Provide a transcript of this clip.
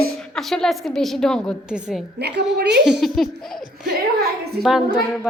আসলে আজকে বেশি ঢং করতেছে। ন্যাকামো করিস। বান্দরের।